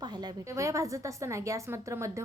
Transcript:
पाहायला भेटतील. शेवया भाजत असताना गॅस मात्र मध्यम.